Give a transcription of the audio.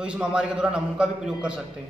तो इस महामारी के दौरान हम उनका भी प्रयोग कर सकते हैं।